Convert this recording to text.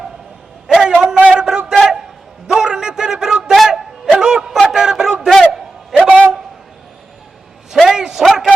এই অন্যায়ের বিরুদ্ধে, দুর্নীতির বিরুদ্ধে, লুটপাটের বিরুদ্ধে এবং সেই সরকার।